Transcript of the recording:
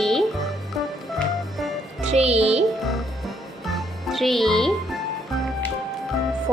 3 3.